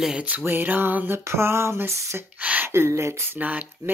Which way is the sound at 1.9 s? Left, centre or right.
Right.